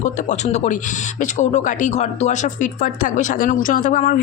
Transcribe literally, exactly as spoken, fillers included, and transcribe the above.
করতে পছন্দ করি। বেশ কৌটো কাটি, ঘর দুয়ার সব ফিটফাট থাকবে, সাজানো গুছানো থাকবে, আমার।